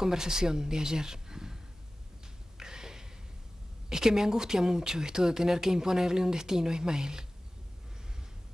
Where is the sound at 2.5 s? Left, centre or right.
Right.